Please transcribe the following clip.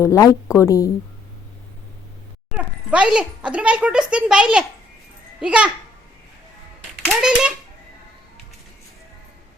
Like ಕೊಡಿ. ಬಾಯ್ಲಿ, ಅದ್ರ ಮೇಲೆ ಕುಟ್ಟಿಸ್ತೀನಿ ಬಾಯ್ಲಿ. ಈಗ ನೋಡಿ ಇಲ್ಲಿ.